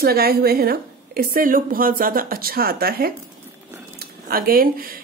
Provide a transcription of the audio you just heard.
लगाए हुए हैं ना, इससे लुक बहुत ज्यादा अच्छा आता है। अगेन।